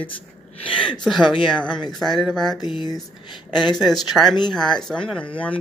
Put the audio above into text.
So yeah, I'm excited about these. And it says try me hot. So I'm going to warm